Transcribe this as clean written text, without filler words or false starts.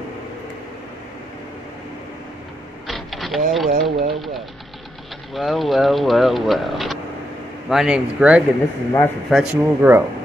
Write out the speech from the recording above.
Well, well, well, well. Well, well, well, well. My name's Greg, and this is my perpetual grow.